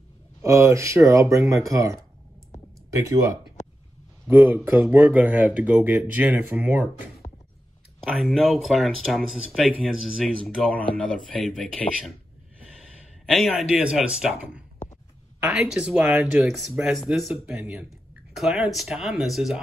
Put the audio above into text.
Sure, I'll bring my car. Pick you up. Good, because we're gonna have to go get Jenny from work. I know Clarence Thomas is faking his disease and going on another paid vacation. Any ideas how to stop him? I just wanted to express this opinion. Clarence Thomas is